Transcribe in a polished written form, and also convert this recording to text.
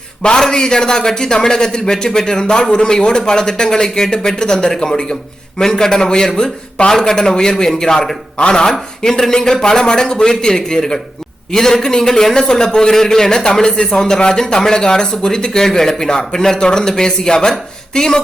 பாரதிய ஜனதா கட்சி தமிழகத்தில் வெற்றி பெற்றிருந்தால் உரிமையோடு பல திட்டங்களை கேட்டு பெற்று தந்திருக்க முடியும். மின் கட்டண உயர்வு, பால் கட்டண உயர்வு என்கிறார்கள். ஆனால் இன்று நீங்கள் பல மடங்கு உயர்த்தி இருக்கிறீர்கள். இதற்கு நீங்கள் என்ன சொல்ல போகிறீர்கள் என தமிழிசை சவுந்தரராஜன் தமிழக அரசு குறித்து கேள்வி எழுப்பினார். பின்னர் தொடர்ந்து பேசிய அவர், திமுக.